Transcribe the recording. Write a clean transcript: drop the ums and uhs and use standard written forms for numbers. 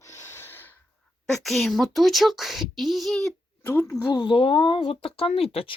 Такий моточок, і тут була от така ниточка.